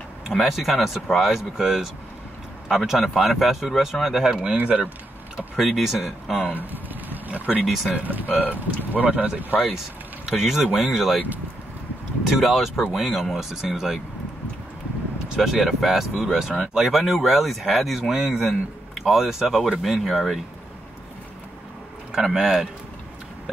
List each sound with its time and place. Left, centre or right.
0.3 s speech: centre
4.3 s speech: centre
5.6 s speech: centre
6.5 s a sound: right
7.6 s speech: centre
8.0 s speech: right
8.3 s speech: left
8.5 s speech: right
10.2 s speech: centre
12.3 s speech: centre
15.2 s speech: centre
22.2 s speech: centre